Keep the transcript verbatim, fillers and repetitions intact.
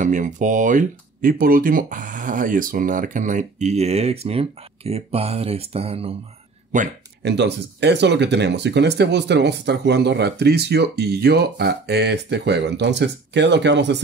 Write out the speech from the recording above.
También foil. Y por último, ay, es un Arcanine E X, miren. Qué padre está nomás. Bueno, entonces, esto es lo que tenemos. Y con este booster vamos a estar jugando Ratricio y yo a este juego. Entonces, ¿qué es lo que vamos a hacer?